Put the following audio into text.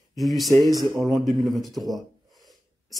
Jeudi 16 en l'an 2023.